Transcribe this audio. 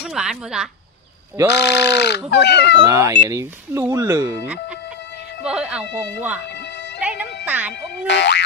มันหวานบ่จ๊ะ โย่ นายอันนี้รู้เหลือง บ่เอาของหวาน ได้น้ำตาล โอ้ งึด